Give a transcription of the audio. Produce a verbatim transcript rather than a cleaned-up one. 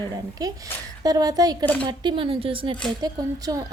చేయడానికి. తర్వాత ఇక్కడ మట్టి మనం చూసినట్లయితే కొంచెం.